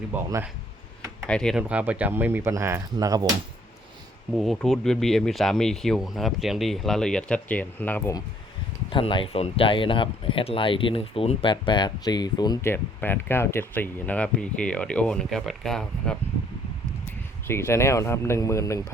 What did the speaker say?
ที่บอกนะ ใช้ test ให้ลูกค้าประจำไม่มีปัญหานะครับผม บลูทูธ USB MP3 มี EQ นะครับ เสียงดีรายละเอียดชัดเจนนะครับผม ท่านไหนสนใจนะครับ add ไลน์ที่ 10884078974 นะครับ PK Audio 1989 นะครับ4 Channel นะครับ